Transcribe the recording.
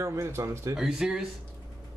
Minutes on this, dude. Are you serious?